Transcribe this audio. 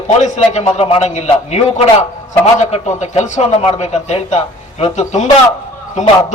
Police ಇಲಾಖೆ ಮಾತ್ರ ಮಾಡಂಗಿಲ್ಲ, ನೀವು ಕೂಡ ಸಮಾಜ ಕಟ್ಟುವಂತ ಕೆಲಸವನ್ನ ಮಾಡ್ಬೇಕಂತ ಹೇಳ್ತಾ ಇವತ್ತು ತುಂಬಾ ತುಂಬಾ.